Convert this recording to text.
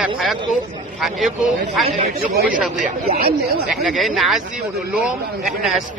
في حياتكم، حقكم، حق ابنكم مش هيضيع. إحنا جايين نعزي ونقول لهم إحنا اسفين.